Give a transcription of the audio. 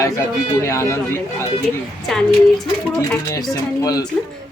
চা নিয়ে নিয়েছিলাম, পুরো 1 কিলো চা নিয়ে নিয়েছিলাম।